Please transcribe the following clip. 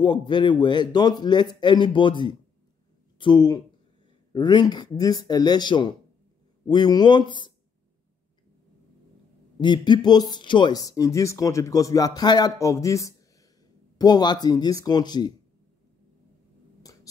Work very well. Don't let anybody to rig this election. We want the people's choice in this country because we are tired of this poverty in this country.